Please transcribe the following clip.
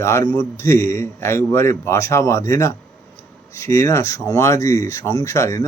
যার মধ্যে একবারে বাসা বাঁধে না, সে না সমাজে সংসারে না।